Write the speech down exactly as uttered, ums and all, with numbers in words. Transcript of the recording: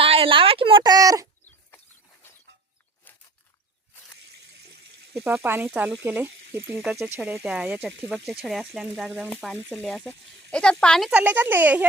लावा की मोटर. हे पहा, पाणी चालू केले. हे पिंकरचे छडे, त्या याच्यात ठिबकचे छडे असल्याने जाग जाऊन पाणी चालले असं. याच्यात पाणी चालले, याच्यातले हे.